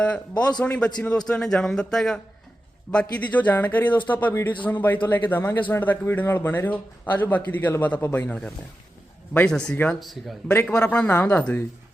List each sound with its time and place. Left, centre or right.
0.0 s a man's voice: centre
9.3 s speech: centre
10.0 s speech: centre
10.5 s a man's voice: left